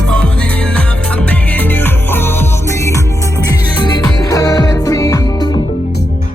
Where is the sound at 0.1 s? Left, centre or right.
Centre.